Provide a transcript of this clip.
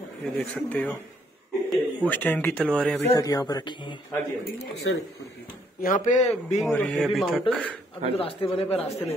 ये देख सकते हो उस टाइम की तलवारें अभी तक यहाँ पर रखी हैं। सर यहाँ पे और ये अभी तक अभी तो रास्ते बने पर रास्ते नहीं।